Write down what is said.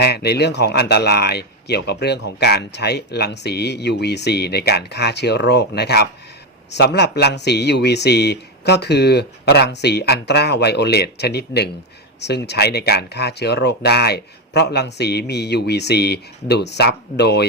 ในเรื่องของอันตรายเกี่ยวกับเรื่องของการใช้รังสี UVC ในการฆ่าเชื้อโรคนะครับ สำหรับรังสี UVC ก็คือรังสีอัลตราไวโอเลตชนิดหนึ่ง ซึ่งใช้ในการฆ่าเชื้อโรคได้ เพราะรังสีมี UVC ดูดซับโดย